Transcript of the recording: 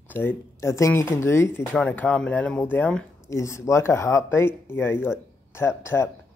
So a thing you can do if you're trying to calm an animal down is like a heartbeat. You go like tap, tap.